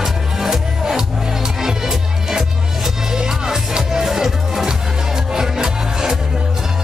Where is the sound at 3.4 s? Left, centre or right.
Right.